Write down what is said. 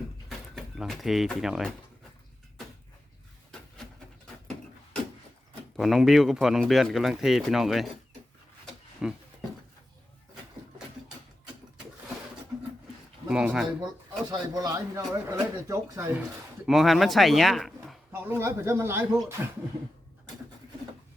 กำลังเทพี่น้องเอ้ย พ่อน้องบิวกับพ่อน้องเดือนกำลังเทพี่น้องเอ้ย มองหัน เอาใส่บ่หลายพี่น้องเอ้ย ก็เลยได้จกใส่ มองหันมันใส่ยาก เผาลงหลาย เผื่อมันหลายโพด